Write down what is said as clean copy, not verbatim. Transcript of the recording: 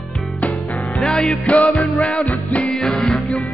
Now you're coming round to see if you can.